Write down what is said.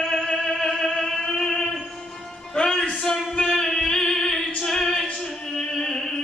Ölsem de içeceğim.